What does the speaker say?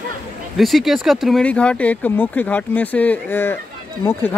ऋषिकेश का त्रिवेणी घाट एक मुख्य घाट में से मुख्य।